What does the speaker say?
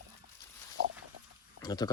Отака.